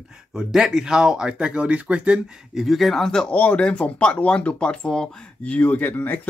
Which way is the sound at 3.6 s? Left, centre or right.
Left.